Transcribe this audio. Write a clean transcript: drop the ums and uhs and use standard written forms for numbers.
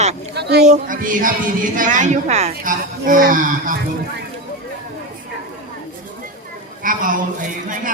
ปู ดีครับดีดี มาอยู่ค่ะ ครับครับผม ครับเอาไอ้หน่วยงาน